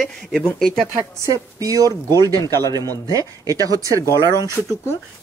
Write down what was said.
এবং এটা থাকছে পিওর গোল্ডেন কালারের মধ্যে। এটা হচ্ছে গলার অংশটুকু।